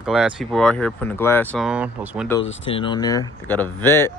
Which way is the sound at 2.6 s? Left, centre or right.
Centre.